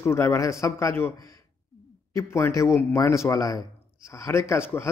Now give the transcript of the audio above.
Screw driver है, सबका जो टिप पॉइंट है वो माइनस वाला है। हर एक का।